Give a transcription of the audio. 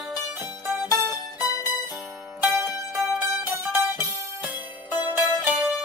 (no speech)